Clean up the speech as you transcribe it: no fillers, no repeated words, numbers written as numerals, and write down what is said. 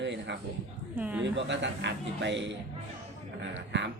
เลยนะครับผม หรือบ่ก็สังอาจสิไป ถาม